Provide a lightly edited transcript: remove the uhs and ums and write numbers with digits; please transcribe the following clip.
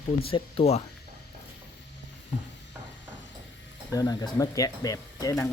ปูนเซ็ตตัว เดี๋ยวนั้นก็สิมาแกะแบบแกะหนัง